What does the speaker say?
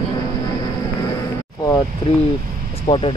For 3 spotted.